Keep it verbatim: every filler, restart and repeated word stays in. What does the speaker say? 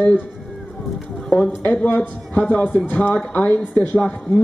Und Edward hatte aus dem Tag eins der Schlacht.